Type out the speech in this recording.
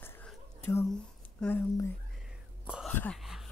Don't let me.